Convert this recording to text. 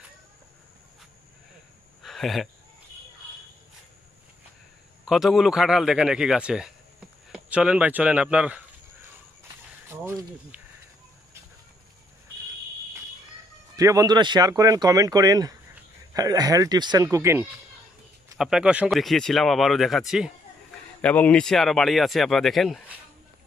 কতগুলো কাঁঠাল দেখেন একই গাছে। চলেন ভাই, চলেন আপনার। প্রিয় বন্ধুরা, শেয়ার করেন, কমেন্ট করেন। Health tips and cooking আপনাকে অসংখ্য দেখিয়েছিলাম, আবারও দেখাচ্ছি। এবং নিচে আরও বাড়ি আছে, আপনারা দেখেন।